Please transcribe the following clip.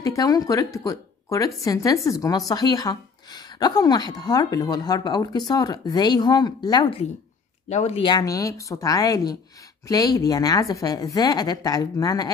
تكون correct sentences، جمل صحيحة. رقم 1، هارب اللي هو الهارب أو القيثارة. They هم loudly، loudly يعني إيه؟ بصوت عالي. Played يعني عزف. The أداة تعريف بمعنى.